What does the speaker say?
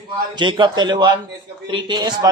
J-Craft Tele 1, 3TS.